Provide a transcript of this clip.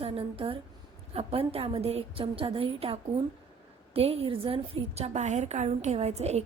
नंतर आपण त्यामध्ये 1 चमचा दही टाकून ते इरजण फ्रीजच्या बाहेर काढून ठेवायचं. एक.